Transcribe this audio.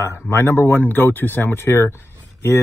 My number one go-to sandwich here is